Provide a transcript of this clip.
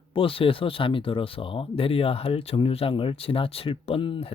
버스에서 잠이 들어서 내려야 할 정류장을 지나칠 뻔했다.